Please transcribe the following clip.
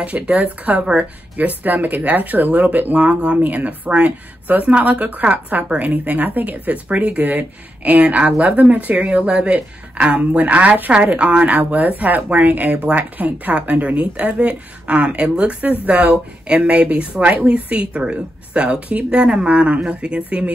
It does cover your stomach. It's actually a little bit long on me in the front, so it's not like a crop top or anything. I think it fits pretty good, and I love the material of it. When I tried it on, I was wearing a black tank top underneath of it. It looks as though it may be slightly see-through, so keep that in mind. I don't know if you can see me.